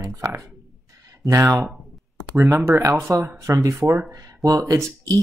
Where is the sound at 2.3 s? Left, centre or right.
Right.